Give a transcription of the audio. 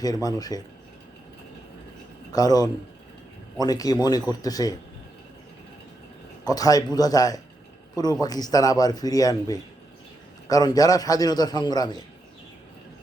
মানুষের। কারণ অনেকেই মনে করতেছে, কথায় বোঝা যায় পূর্ব পাকিস্তান আবার ফিরিয়ে আনবে। কারণ যারা স্বাধীনতা সংগ্রামে।